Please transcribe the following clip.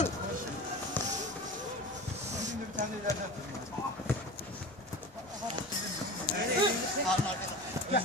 Şimdi bir tane ileride.